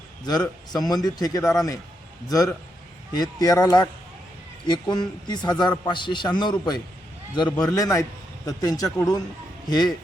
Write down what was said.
जर संबंधित ठेकेदाराने जर हे 13,29,596 रुपये जर भरले नाहीत तर त्यांच्याकडून हे.